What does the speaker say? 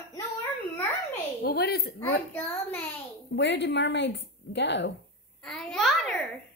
No, we're mermaids. Well, what is... A mermaid. Where do mermaids go? Water.